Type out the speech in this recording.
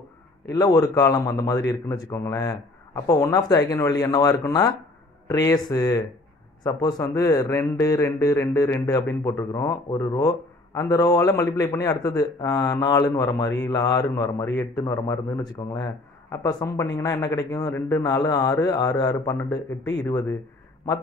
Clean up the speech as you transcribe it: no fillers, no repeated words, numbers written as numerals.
இல்லை ஒரு காலம் அந்த மாதிரி இருக்குன்னு வச்சுக்கோங்களேன். அப்போ one of the eigen value என்னவாக இருக்குன்னா ட்ரேஸு. சப்போஸ் வந்து 2 2 2 2 அப்படின்னு போட்டிருக்கிறோம் ஒரு ரோ, அந்த ரோவால் மல்டிப்ளை பண்ணி அடுத்தது 4ன்னு வர மாதிரி, இல்லை 6ன்னு வர மாதிரி, 8ன்னு வர மாதிரி இருந்துன்னு வச்சுக்கோங்களேன். அப்போ சம் பண்ணிங்கன்னா என்ன கிடைக்கும்? 2 4 6 6 6 12 8 20. மற்ற